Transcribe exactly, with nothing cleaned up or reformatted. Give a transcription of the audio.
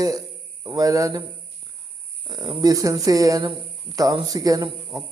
വരാനും ബിസിനസ് ചെയ്യാനും താമസിക്കാനും.